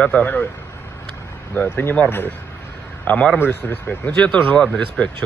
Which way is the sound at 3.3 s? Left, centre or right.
Left.